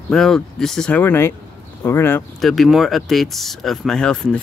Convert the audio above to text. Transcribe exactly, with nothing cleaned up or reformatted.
Well, this is Highwire Knight. Over and out. There'll be more updates of my health in the